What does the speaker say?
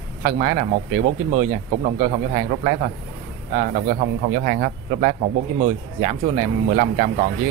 Thân máy nè 1.490.000 nha, cũng động cơ không gió than rốp led thôi. Động cơ không gió than hết, rốp led 1490, giảm xuống anh em 15% còn chỉ.